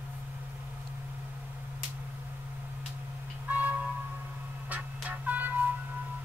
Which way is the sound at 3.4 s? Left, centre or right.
Right.